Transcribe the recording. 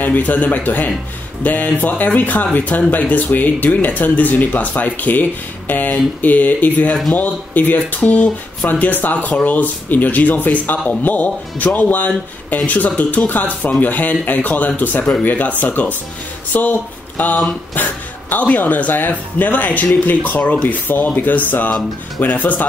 And return them back to hand. Then for every card returned back this way, during that turn, this unit plus 5k. And if you have two Frontier Star Corals in your G-Zone face up or more, draw one and choose up to two cards from your hand and call them to separate rearguard circles. So, I'll be honest, I have never actually played Coral before because when I first started